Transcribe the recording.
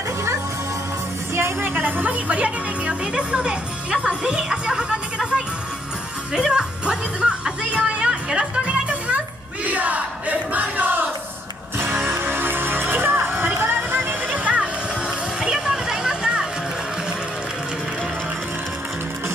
だきます。試合前から共に盛り上げていく予定ですので、皆さんぜひ足を運んでください。それでは本日も熱い応援をよろしくお願いいたします。 We are F マリノス。以上、トリコロールマーメイズでした。ありがとうございました。